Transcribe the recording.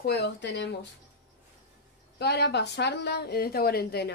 Juegos tenemos para pasarla en esta cuarentena.